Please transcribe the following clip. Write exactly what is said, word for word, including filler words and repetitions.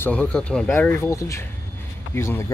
So I'm hooked up to my battery voltage using the